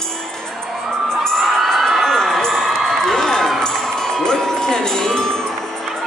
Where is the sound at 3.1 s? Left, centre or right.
Centre.